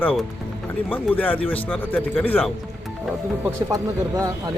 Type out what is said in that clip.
करावं आणि मग उद्या अधिवेशनाला त्या ठिकाणी जावं. तुम्ही पक्षपात न करता.